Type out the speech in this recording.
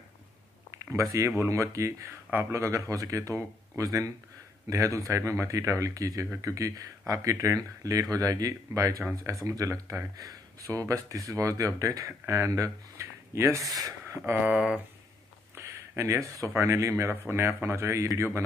बस ये बोलूँगा कि आप लोग अगर हो सके तो उस दिन देहरादून साइड में मत ही ट्रैवल कीजिएगा, क्योंकि आपकी ट्रेन लेट हो जाएगी बाय चांस, ऐसा मुझे लगता है। सो बस this was the update and yes so finally मेरा नया फ़ोन आ चुका है। ये वीडियो बना।